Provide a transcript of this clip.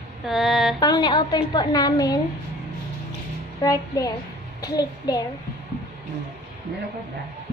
Pang na-open po namin, right there. Click there. Meron ka ba?